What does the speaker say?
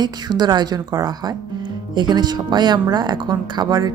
সুন্দর আয়োজন করা হয়। এখানে সবাই আমরা এখন খাবারের।